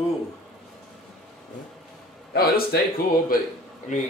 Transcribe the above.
Cool. Oh, it'll stay cool, but I mean.